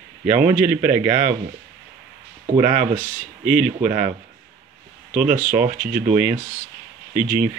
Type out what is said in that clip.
E aonde ele pregava, curava-se, ele curava toda sorte de doenças e de